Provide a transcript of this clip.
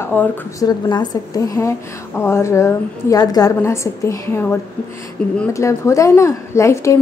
और खूबसूरत बना सकते हैं और यादगार बना सकते हैं। और मतलब होता है ना, लाइफ टाइम।